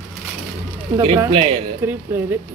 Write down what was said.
இந்த grip layer. Grip layer.